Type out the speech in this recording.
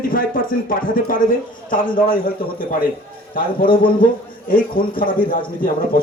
5% পাঠাতে পারবে, তার লড়াই হয়তো হতে পারে। তারপরেও বলবো, এই খুন খারাপির রাজনীতি আমরা।